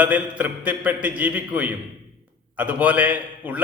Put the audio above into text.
ഉള്ളതിൽ തൃപ്തിപ്പെട്ട് ജീവിക്കുകയും അതുപോലെ.